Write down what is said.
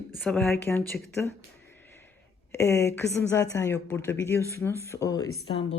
Sabah erken çıktı. Kızım zaten yok burada biliyorsunuz. O İstanbul.